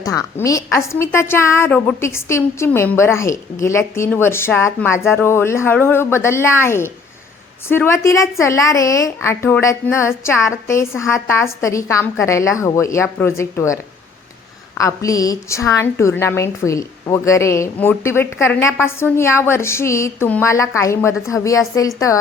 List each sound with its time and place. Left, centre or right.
0.0 s a woman's voice: centre
14.8 s a woman's voice: centre